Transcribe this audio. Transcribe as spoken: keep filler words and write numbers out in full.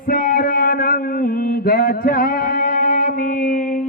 Saranang gacchami.